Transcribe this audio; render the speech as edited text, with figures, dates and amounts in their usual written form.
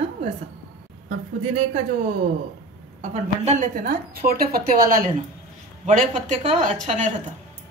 वैसा। और पुदीने का जो अपन बंडल लेते ना, छोटे पत्ते वाला लेना, बड़े पत्ते का अच्छा नहीं रहता।